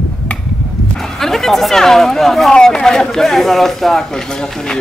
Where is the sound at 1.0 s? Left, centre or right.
Centre.